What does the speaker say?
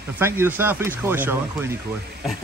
And thank you to South East Koi Show and Queenie Koi.